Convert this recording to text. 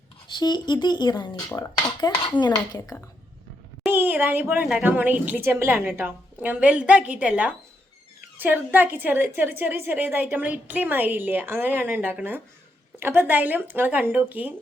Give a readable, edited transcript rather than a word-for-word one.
ഇത് ഇറാനി പോള. ഓക്കെ, ഇങ്ങനെ ആക്കിയേക്കാം. ഈ ഇറാനി പോള ഉണ്ടാക്കാൻ പോണ ഇഡ്ഡലി ചെമ്പിലാണ് കേട്ടോ. ഞാൻ വലുതാക്കിയിട്ടല്ല, ചെറുതാക്കി ചെറിയ ചെറിയ ചെറിയതായിട്ട് നമ്മൾ ഇഡ്ഡലി മാതിരിയില്ലേ, അങ്ങനെയാണ് ഉണ്ടാക്കണത്. അപ്പോൾ എന്തായാലും നിങ്ങൾ കണ്ടു നോക്കി.